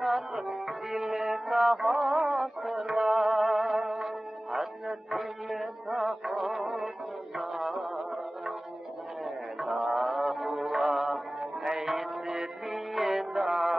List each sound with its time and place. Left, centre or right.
0.3 s music: right
1.9 s a sound: centre
2.3 s music: centre
2.8 s music: right
5.1 s music: centre